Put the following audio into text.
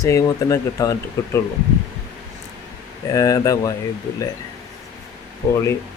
ചെയ്യുമ്പോൾ തന്നെ കിട്ടുള്ളൂ. ഏതാ വൈബ് അല്ലേ, പൊളി.